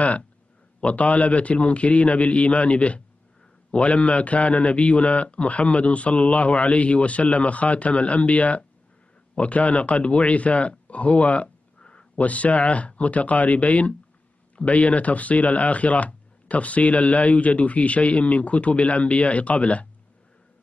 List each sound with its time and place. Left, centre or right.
0.7 s a man's voice: left
12.2 s speech: left